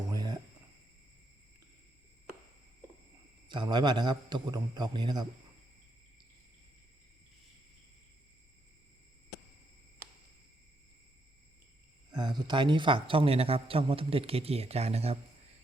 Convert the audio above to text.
เลยนะ300 บาทนะครับตะกรุดดอกนี้นะครับ สุดท้ายนี้ฝากช่องเลยนะครับ ช่องวัดสมเด็จเกจิอาจารย์นะครับ